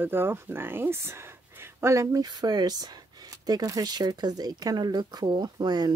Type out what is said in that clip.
Go nice. Oh, let me first take off her shirt because it kind of look cool when